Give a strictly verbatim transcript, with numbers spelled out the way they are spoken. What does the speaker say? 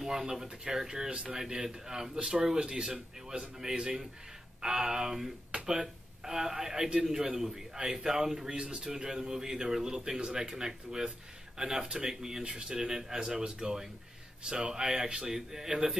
More in love with the characters than I did. Um, the story was decent. It wasn't amazing, um, but uh, I, I did enjoy the movie. I found reasons to enjoy the movie. There were little things that I connected with enough to make me interested in it as I was going. So I actually, and the thing.